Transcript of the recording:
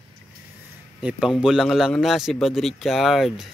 May pangbulang lang na si Bad Richard.